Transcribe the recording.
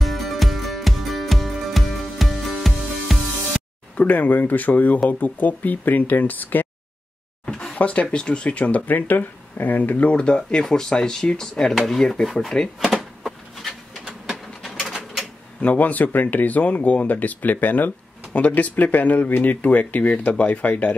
Today I'm going to show you how to copy, print and scan. First step is to switch on the printer and load the A4 size sheets at the rear paper tray. Now once your printer is on, go on the display panel. On the display panel, we need to activate the Wi-Fi Direct.